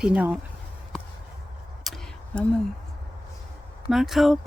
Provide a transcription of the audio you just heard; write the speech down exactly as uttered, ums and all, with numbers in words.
พี่น้อง มามึง มาเข้า